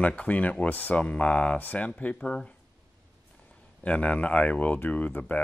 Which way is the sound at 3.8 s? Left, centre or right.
Left.